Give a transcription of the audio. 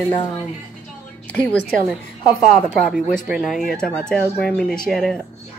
And he was telling her father, probably whispering in her ear, talking about, tell Grammy to shut up.